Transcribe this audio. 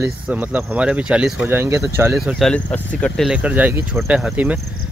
मतलब हमारे भी 40 हो जाएंगे, तो 40 और 40 80 कट्टे लेकर जाएगी छोटे हाथी में।